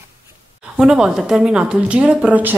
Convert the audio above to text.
Una volta terminato il giro procedo.